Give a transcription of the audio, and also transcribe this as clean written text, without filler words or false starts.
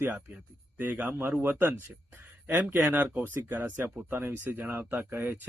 આપી હતી. તે ગામ મારું વતન છે એમ કહેનાર કૌશિક ગરાસિયા પોતાના વિશે જણાવતા કહે છે.